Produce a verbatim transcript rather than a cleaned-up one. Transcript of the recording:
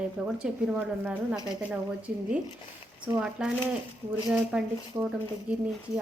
టైప్లో కూడా చెప్పిన వాళ్ళు ఉన్నారు. నాకైతే నవ్వు వచ్చింది. సో అట్లానే కూరగాయలు పండించుకోవడం దగ్గర నుంచి.